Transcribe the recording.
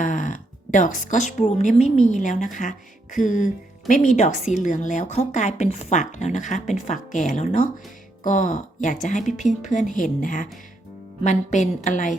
ดอก Scotch Broom เนี่ยไม่มีแล้วนะคะ คือไม่มีดอกสีเหลืองแล้วเขากลายเป็นฝักแล้วนะคะ เป็นฝักแก่แล้วเนาะ ก็อยากจะให้พี่ๆเพื่อนเห็นนะคะ มันเป็นอะไร